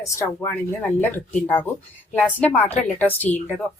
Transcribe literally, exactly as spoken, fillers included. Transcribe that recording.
Stove ആണെങ്കിൽ നല്ല വൃത്തി ഉണ്ടാകും. ഗ്ലാസിന്റെ മാത്രമല്ല കേട്ടോ, സ്റ്റീലിന്റെതും.